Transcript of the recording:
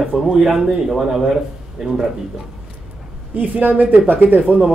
Fue muy grande y lo van a ver en un ratito. Y finalmente el paquete del Fondo